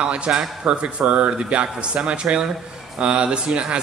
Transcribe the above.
Pallet jack, perfect for the back of a semi-trailer. This unit has